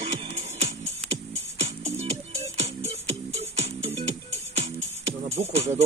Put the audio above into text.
Она буква.